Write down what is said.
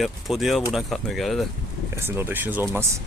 Podia buradan kalkmıyor geldi de. Ya sizin orada işiniz olmaz.